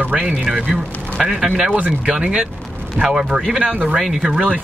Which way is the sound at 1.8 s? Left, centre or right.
Right.